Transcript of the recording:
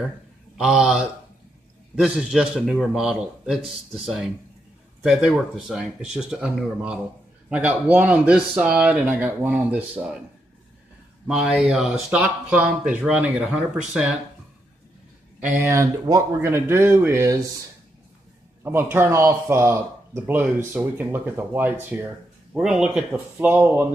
This is just a newer model. It's the same. In fact, they work the same. It's just a newer model. I got one on this side and I got one on this side. My stock pump is running at 100%. And what we're going to do is I'm going to turn off the blues so we can look at the whites here. We're going to look at the flow on